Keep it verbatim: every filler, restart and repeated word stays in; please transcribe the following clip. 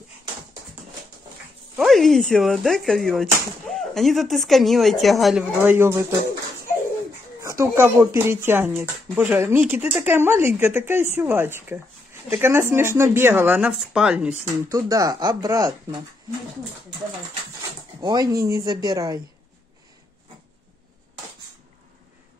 Ой, весело, да, Камилочка? Они тут и с Камилой тягали вдвоем этот. Кто кого перетянет. Боже, Мики, ты такая маленькая, такая силачка. Так она смешно бегала, она в спальню с ним, туда, обратно. Ой, не, не забирай.